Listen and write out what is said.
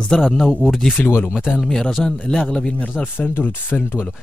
Ẓḍarɣ ad nnaɣ ur d-ifil walu. Matalan lmihrajan, laɣlabiya n lmihrajan ffalnt ur d-ffalnt walu.